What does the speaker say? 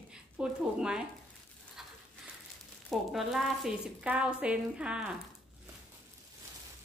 พูดถูกไหม6 ดอลลาร์49 เซนต์ค่ะ